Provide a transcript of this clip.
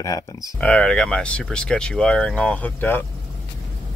What happens. All right, I got my super sketchy wiring all hooked up.